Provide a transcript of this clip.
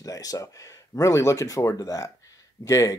Today. So I'm really looking forward to that gig.